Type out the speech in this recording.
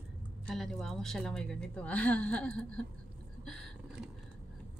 Kala ni Wamo siya lang may ganito ah.